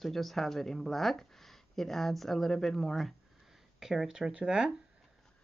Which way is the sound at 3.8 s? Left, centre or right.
Centre.